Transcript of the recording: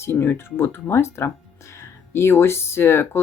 Оцінюють роботу майстра. І ось коли.